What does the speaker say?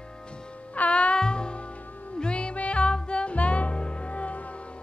I'm dreaming of the man.